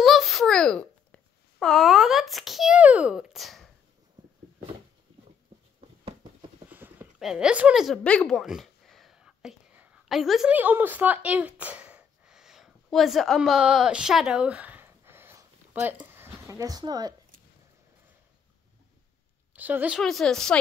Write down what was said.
Love fruit. Aw, that's cute. And this one is a big one. I literally almost thought it was a shadow, but I guess not. So this one is a